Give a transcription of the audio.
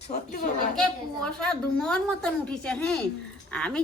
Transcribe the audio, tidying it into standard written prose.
সত্যি বাবা। সেদিনকে কুয়াশা ধুমোর মতন উঠিছে। হ্যাঁ, আমি।